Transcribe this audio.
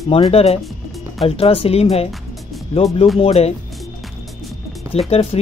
Monitor है, ultra slim है, लो blue mode है, फ्लिकर फ्री।